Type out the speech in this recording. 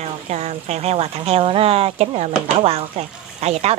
Phèo heo và thận heo nó chín rồi mình đổ vào các bạn. Tại vì táo.